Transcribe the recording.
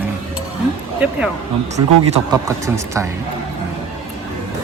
응? Tiếp theo. 이건 불고기 덮밥 같은 스타일.